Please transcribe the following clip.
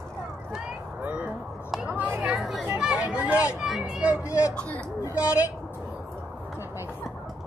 Bring it. Let's go, kid. You got it.